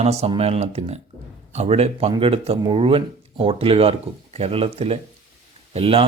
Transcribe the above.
സമ്മേളനത്തിന് അവിടെ പങ്കെടുത്ത മുഴുവൻ ഹോട്ടലുകാർക്കും, കേരളത്തിലെ എല്ലാ